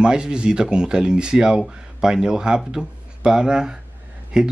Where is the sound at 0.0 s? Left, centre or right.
Centre.